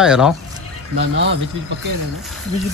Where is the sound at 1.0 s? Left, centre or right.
Right.